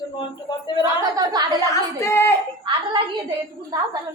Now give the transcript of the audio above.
নষ্ট করতে আটা দাও, একটু আটা লাগিয়ে দে, আটা লাগিয়ে দে, একটু দাও তাহলে।